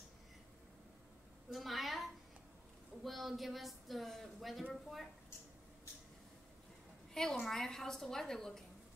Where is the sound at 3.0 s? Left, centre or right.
Centre.